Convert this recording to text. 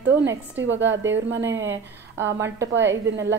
Next ಇವಾಗ ದೇವ್ರ ಮನೆ ಮಂಟಪ ಇದನ್ನೆಲ್ಲ.